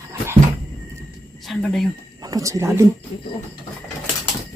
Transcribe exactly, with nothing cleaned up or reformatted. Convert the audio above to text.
Saan ba na yun? Nandun sa ilalim.